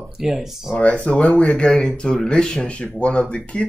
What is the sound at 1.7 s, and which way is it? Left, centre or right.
Speech, centre.